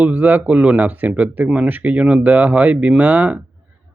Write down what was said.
তুজজা কুল্লু নাফসিন, প্রত্যেক মানুষকে জন্য দেওয়া হয়, বিমা।